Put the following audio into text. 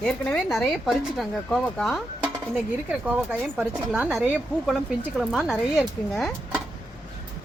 ஏற்கனவே நிறைய பறிச்சுட்டாங்க கோவக்காய். இன்றைக்கி இருக்கிற கோவக்காயும் பறிச்சுக்கலாம். நிறைய பூக்களும் பிஞ்சுக்களுமா நிறைய இருக்குங்க.